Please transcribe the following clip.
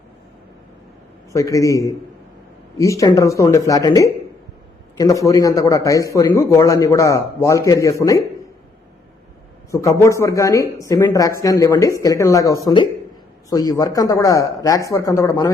So ఇక్కడ ఇది east ఎంట్రన్స్తో ఉండే ఫ్లాట్ అండి. కింద ఫ్లోరింగ్ అంతా కూడా టైల్స్ ఫ్లోరింగ్, గోడలన్నీ కూడా వాల్ కేర్ చేస్తున్నాయి. So cupboards work కానీ సిమెంట్ ర్యాక్స్ కానీ లేవండి, స్కెలిటన్ లాగా వస్తుంది. సో ఈ వర్క్ అంతా కూడా, ర్యాక్స్ వర్క్ అంతా కూడా మనమే.